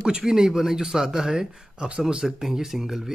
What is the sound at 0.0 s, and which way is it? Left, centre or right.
Speech, centre.